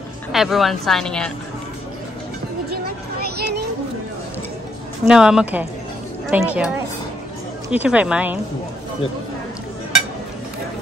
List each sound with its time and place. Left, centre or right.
0.3 s speech: centre
2.7 s a sound: right
5.0 s a woman's voice: centre
7.7 s speech: centre